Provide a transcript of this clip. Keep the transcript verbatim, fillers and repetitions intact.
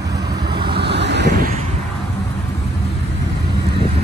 (no speech)